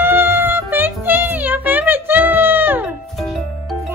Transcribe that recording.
Painting, your favorite too.